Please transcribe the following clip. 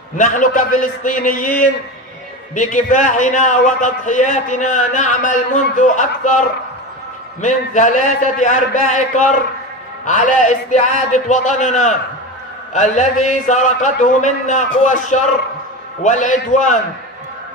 نحن كفلسطينيين بكفاحنا وتضحياتنا نعمل منذ أكثر من 3/4 قرن على استعادة وطننا الذي سرقته منا قوى الشر والعدوان.